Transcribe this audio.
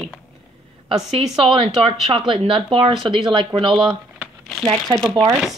A sea salt and dark chocolate nut bar. So these are like granola snack type of bars.